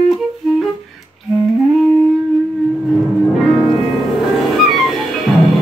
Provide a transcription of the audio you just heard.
(no speech)